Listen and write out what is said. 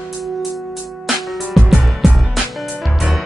(no speech)